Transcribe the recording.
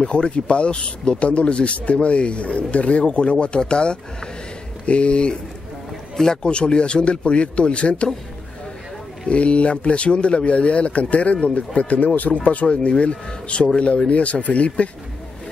Mejor equipados, dotándoles de sistema de riego con agua tratada, la consolidación del proyecto del centro, la ampliación de la vialidad de la cantera, en donde pretendemos hacer un paso de nivel sobre la avenida San Felipe.